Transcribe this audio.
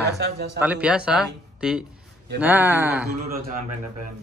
Tali biasa di. Ya, nah, dulu dong, jangan pendek-pendek.